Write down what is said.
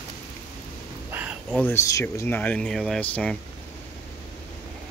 Wow, all this shit was not in here last time.